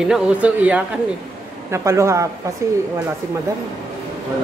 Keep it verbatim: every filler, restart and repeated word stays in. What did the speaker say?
Nauso iyakan eh. Napaluha ako kasi wala si madam.